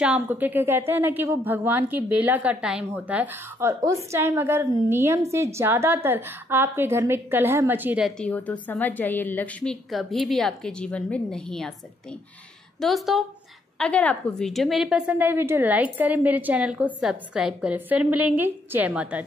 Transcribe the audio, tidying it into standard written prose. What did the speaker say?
शाम को, क्या कहते हैं ना कि वो भगवान की बेला का टाइम होता है, और उस टाइम अगर नियम से ज़्यादातर आपके घर में कलह मची रहती हो तो समझ जाइए लक्ष्मी कभी भी आपके जीवन में नहीं आ सकती। दोस्तों, अगर आपको वीडियो मेरी पसंद आई, वीडियो लाइक करें, मेरे चैनल को सब्सक्राइब करें। फिर मिलेंगे। जय माता दी।